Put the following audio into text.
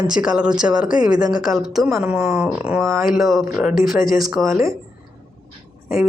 మంచి కలర్ వచ్చే వరకు ఈ విధంగా కలుపుతూ మనము ఆయిల్లో డీప్ ఫ్రై చేసుకోవాలి. ఈ